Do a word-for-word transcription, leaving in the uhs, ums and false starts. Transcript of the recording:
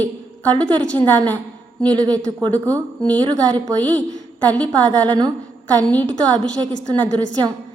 కళ్ళు తెరిచిందామె. నిలువెత్తు కొడుకు నీరుగారిపోయి తల్లి పాదాలను కన్నీటితో అభిషేకిస్తున్న దృశ్యం.